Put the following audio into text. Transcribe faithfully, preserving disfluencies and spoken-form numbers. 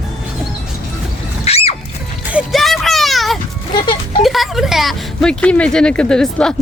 Gel buraya. Gel buraya. Bakayım Ece ne kadar ıslandı.